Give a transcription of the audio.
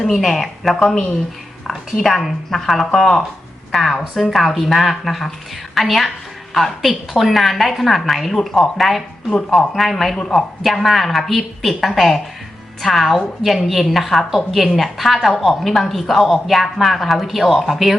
มีแหนบแล้วก็มี ที่ดันนะคะ แล้วก็กาวซึ่งกาวดีมากนะคะ อันเนี้ย ติดทนนานได้ขนาดไหนหลุดออกได้หลุดออกง่ายไหมหลุดออกยากมากนะคะ พี่ติดตั้งแต่ เช้าเย็นเย็นนะคะ ตกเย็นเนี่ยถ้าจะเอาออกนี่บางทีก็เอาออกยากมากนะคะ วิธีเอาออกของพี่